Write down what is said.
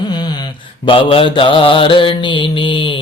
பவதாரணினி.